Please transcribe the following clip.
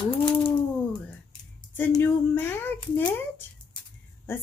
Ooh, it's a new magnet. Let's